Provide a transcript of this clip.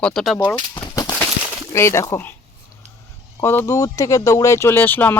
কতটা বড়। এই দেখো কত দূর থেকে দৌড়ে চলে আসলো।